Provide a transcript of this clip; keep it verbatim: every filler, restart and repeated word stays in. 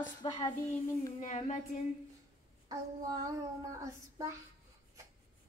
أصبح بي من نعمة. اللهم أصبح.